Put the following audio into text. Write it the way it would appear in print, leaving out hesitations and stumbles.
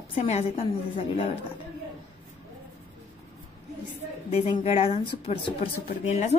se me hace tan necesario, la verdad. Desengrasan súper, súper, súper bien las